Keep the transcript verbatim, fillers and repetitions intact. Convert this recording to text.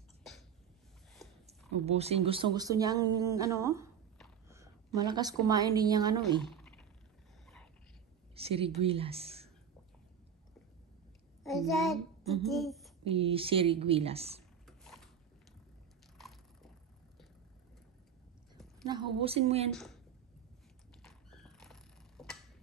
Ubusin. Gustong-gusto niya ang ano, oh. Malakas kumain din niyang ano eh. Siriguilas. Mm-hmm. Siriguilas. Na, ubusin mo yan.